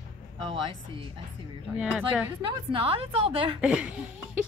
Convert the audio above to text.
Oh, I see. I see what you're talking about. I was like, no, it's not. It's all there.